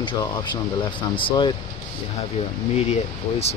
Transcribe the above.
Control option on the left hand side. You have your media voice.